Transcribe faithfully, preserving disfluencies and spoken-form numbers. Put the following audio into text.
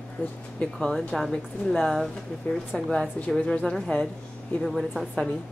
Nicole and John mixing love, her favorite sunglasses she always wears on her head, even when it's not sunny.